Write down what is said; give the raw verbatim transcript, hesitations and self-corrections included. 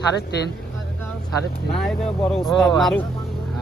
সাড়ে তিন, সাড়ে তিন। না, এই যে বড় উস্তাদ মারুফ।